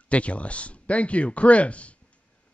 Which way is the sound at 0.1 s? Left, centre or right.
Left.